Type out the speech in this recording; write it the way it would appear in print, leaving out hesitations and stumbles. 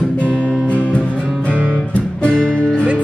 Sind